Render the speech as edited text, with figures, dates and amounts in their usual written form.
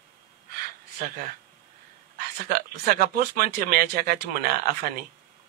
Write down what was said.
Saka postmortem yacho akati munhu afa nei?